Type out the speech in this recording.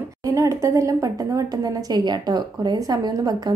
പിന്നെ അടുത്തതെല്ലാം പെട്ടെന്ന് പെട്ടെന്ന് തന്നെ ചെയ്യാം കേട്ടോ. കുറേ സമയമൊന്നും വെക്കാൻ.